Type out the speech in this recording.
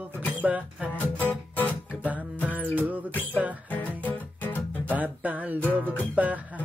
Goodbye. Goodbye, my love, goodbye. Bye bye, love, goodbye.